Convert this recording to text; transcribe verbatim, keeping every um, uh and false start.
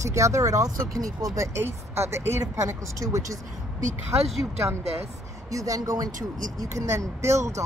Together, it also can equal the ace, uh, the Eight of Pentacles too, which is because you've done this, you then go into, you, you can then build on.